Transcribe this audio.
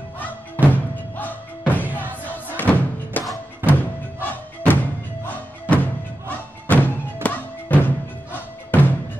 (no speech)